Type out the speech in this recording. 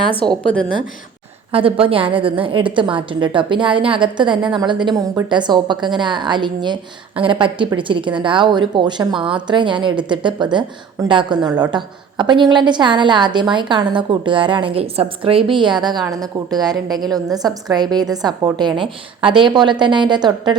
ആ സോപ്പ് ഇതിന്ന് അതിപ്പോൾ ഞാനതിന്ന് എടുത്ത് മാറ്റുന്നുണ്ട് കേട്ടോ. പിന്നെ അതിനകത്ത് തന്നെ നമ്മളിതിന് മുമ്പിട്ട സോപ്പൊക്കെ ഇങ്ങനെ അലിഞ്ഞ് അങ്ങനെ പറ്റി പിടിച്ചിരിക്കുന്നുണ്ട്. ആ ഒരു പോർഷൻ മാത്രമേ ഞാൻ എടുത്തിട്ട് ഇപ്പോൾ ഇത് ഉണ്ടാക്കുന്നുള്ളൂ കേട്ടോ. അപ്പോൾ നിങ്ങളെന്റെ ചാനൽ ആദ്യമായി കാണുന്ന കൂട്ടുകാരാണെങ്കിൽ, സബ്സ്ക്രൈബ് ചെയ്യാതെ കാണുന്ന കൂട്ടുകാരുണ്ടെങ്കിൽ ഒന്ന് സബ്സ്ക്രൈബ് ചെയ്ത് സപ്പോർട്ട് ചെയ്യണേ. അതേപോലെ തന്നെ അതിന്റെ തൊട്ടടുത്ത്